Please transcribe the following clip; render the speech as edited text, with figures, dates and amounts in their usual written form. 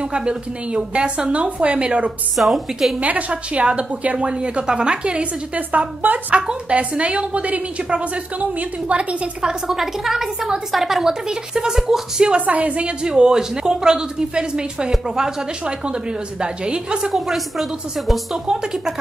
Um cabelo que nem eu. Essa não foi a melhor opção. Fiquei mega chateada porque era uma linha que eu tava na querência de testar, but acontece, né? E eu não poderia mentir pra vocês porque eu não minto. Embora tenha gente que fala que eu sou comprada aqui no canal, mas isso é uma outra história para um outro vídeo. Se você curtiu essa resenha de hoje, né, com um produto que infelizmente foi reprovado, já deixa o like da brilhosidade aí. Se você comprou esse produto, se você gostou, conta aqui pra